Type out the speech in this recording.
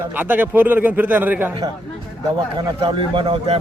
आता काय four wheeler घेऊन फिरता येणार आहे का? दवाखाना चालू आहे म्हणावं त्या.